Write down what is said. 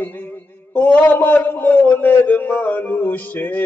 ও আমার মনের মানুষের।